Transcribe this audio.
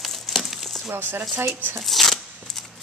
It's well Sellotape.